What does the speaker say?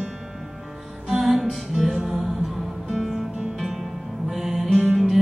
Until our wedding day.